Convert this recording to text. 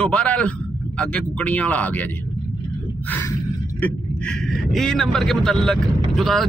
तो बहरहाल अगे कुकड़ियाँ वाला आ गया जी। ई नंबर के मुतल्लिक जो।